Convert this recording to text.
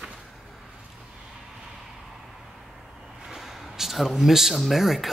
It's titled Miss America.